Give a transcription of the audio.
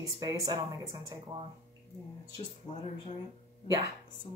space. I don't think it's going to take long. Yeah, it's just letters, right? Yeah.